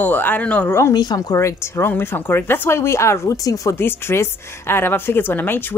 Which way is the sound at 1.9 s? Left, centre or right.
Left.